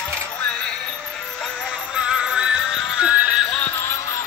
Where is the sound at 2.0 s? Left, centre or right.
Centre.